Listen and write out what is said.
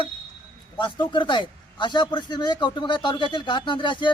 वास्तव करत आहेत. अशा परिस्थितीमध्ये कवठेमहांकाळ तालुक्यातील घाटनांद्रे असेल.